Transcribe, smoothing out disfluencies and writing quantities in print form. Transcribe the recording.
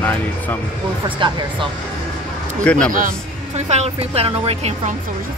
90 something. When we first got here, so. Good numbers. $25 free play. I don't know where it came from, so we're just